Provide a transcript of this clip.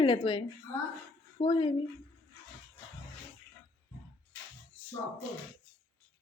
तोय पोहे बी.